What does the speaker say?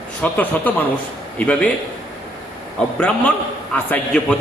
শত শত মানুষ এইভাবে অব্রাহ্মণ আচার্য পদে।